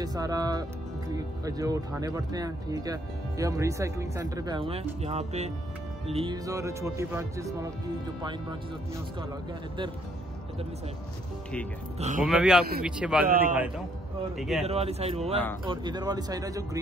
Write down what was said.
ये सारा जो उठाने पड़ते हैं, ठीक है। ये हम रिसाइकलिंग सेंटर पे आए हुए हैं। यहाँ पे लीव्स और छोटी ब्रांचेस, मतलब कि जो पाइन ब्रांचेस होती हैं उसका अलग है, इधरली साइड। ठीक है, वो मैं भी आपको पीछे बाद में दिखा देता हूँ। ठीक है, इधर वाली साइड वो है। और इधर वाली साइड है जो ग्रीन।